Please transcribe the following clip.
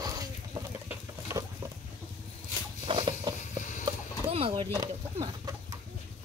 Coma, gordito, coma.